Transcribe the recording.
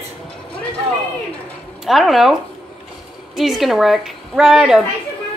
What does it mean? I don't know. He's gonna wreck. Right up.